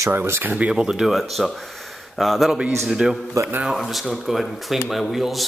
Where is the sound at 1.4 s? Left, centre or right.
Centre.